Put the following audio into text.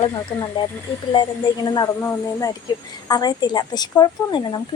നോക്കുന്നുണ്ടായിരുന്നു. ഈ പിള്ളേരെന്താ ഇങ്ങനെ നടന്നു പോകുന്നതെന്നായിരിക്കും, അറിയത്തില്ല. പക്ഷെ കുഴപ്പമൊന്നുമില്ല, നമുക്ക്.